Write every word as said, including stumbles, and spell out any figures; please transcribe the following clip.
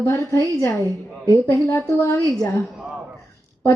ભર થઈ જાય એ પહેલા તું આવી જા.